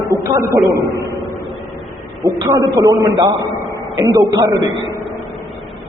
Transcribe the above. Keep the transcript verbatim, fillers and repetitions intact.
உட்கார்ந்து தொழணும். உட்கார்ந்து தொழணும்டா எங்க உட்கார்றது?